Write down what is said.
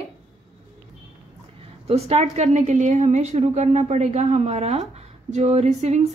तो स्टार्ट करने के लिए हमें शुरू करना पड़ेगा हमारा जो रिसीविंग।